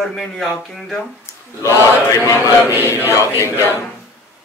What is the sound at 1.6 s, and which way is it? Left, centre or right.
Speech, left.